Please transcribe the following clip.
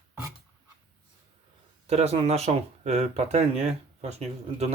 Teraz na naszą patelnię, właśnie do